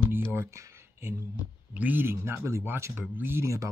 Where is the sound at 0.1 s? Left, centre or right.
Right.